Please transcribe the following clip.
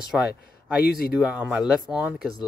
Try it. I usually do it on my left arm because the